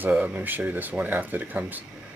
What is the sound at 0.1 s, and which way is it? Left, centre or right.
Speech, right.